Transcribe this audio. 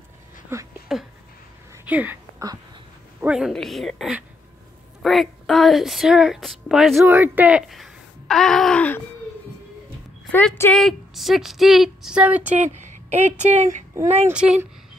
Here, right under here. Frick, this hurts, but it's worth it. Ah, 15, 16, 17, 18, 19.